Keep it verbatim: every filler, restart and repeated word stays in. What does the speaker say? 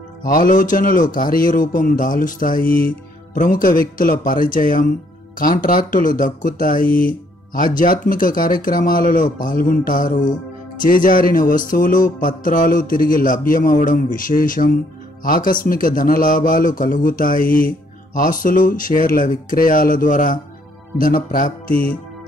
ఆలోచనలు కార్యరూపం దాలుస్తాయి. ప్రముఖ వ్యక్తుల పరిచయం, కాంట్రాక్టులు దక్కుతాయి. ఆధ్యాత్మిక కార్యక్రమాలలో పాల్గొంటారు. చేజారిన వస్తువులు, పత్రాలు తిరిగి లభ్యమవడం విశేషం. ఆకస్మిక ధనలాభాలు కలుగుతాయి. ఆస్తులు, షేర్ల విక్రయాల ద్వారా ధనప్రాప్తి.